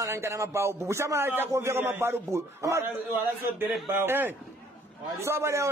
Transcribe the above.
Kana mabalbu. Bushe amalaiti yakumfya kwa mabalbu. Wala so dere balbu. So abale.